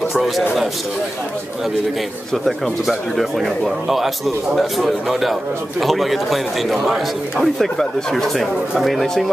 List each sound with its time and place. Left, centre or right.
0.1 s a man's voice: centre
2.3 s a man's voice: centre